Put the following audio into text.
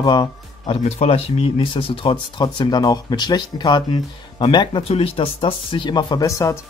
Aber also mit voller Chemie, nichtsdestotrotz trotzdem dann auch mit schlechten Karten. Man merkt natürlich, dass das sich immer verbessert.